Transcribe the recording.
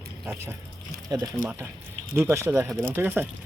আচ্ছা, এ দেখেন মাটা দুই পাশটা দেখা দিলাম, ঠিক আছে।